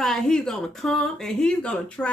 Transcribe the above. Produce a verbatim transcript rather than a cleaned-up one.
He's gonna come and he's gonna try.